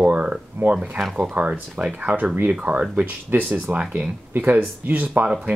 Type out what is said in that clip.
For more mechanical cards, like how to read a card, which this is lacking, because you just bought a plain